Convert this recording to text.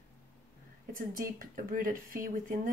It's a deep-rooted fear within